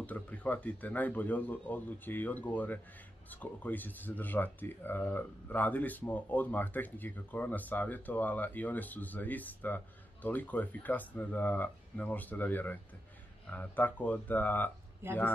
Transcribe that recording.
Prihvatite najbolje odluke i odgovore koji ćete se držati. Radili smo odmah tehnike kako je ona savjetovala i one su zaista toliko efikasne da ne možete da vjerujete. Tako da Ja.